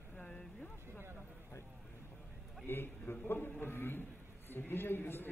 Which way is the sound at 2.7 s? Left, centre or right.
Left.